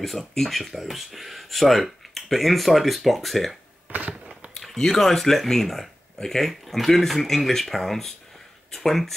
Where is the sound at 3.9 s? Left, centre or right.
Right.